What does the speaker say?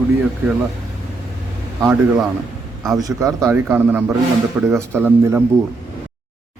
മുടിയൊക്കെയുള്ള ആടുകളാണ്. ആവശ്യക്കാർ താഴെ കാണുന്ന നമ്പറിൽ ബന്ധപ്പെടുക. സ്ഥലം നിലമ്പൂർ.